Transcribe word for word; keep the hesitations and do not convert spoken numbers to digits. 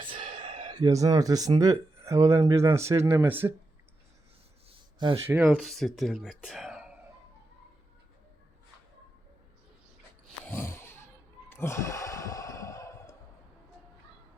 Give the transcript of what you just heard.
Yazın ortasında havaların birden serinlemesi her şeyi alt üst etti elbette. Oh.